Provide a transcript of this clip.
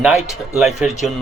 Night লাইফের জন্য।